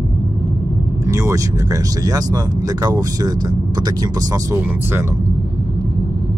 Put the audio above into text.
Не очень мне, конечно, ясно, для кого все это по таким баснословным ценам.